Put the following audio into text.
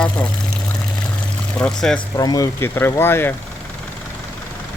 Процес промивки триває.